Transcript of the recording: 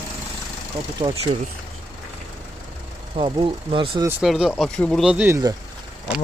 Kaputu açıyoruz. Ha, bu Mercedes'lerde akü burada değil de. Ama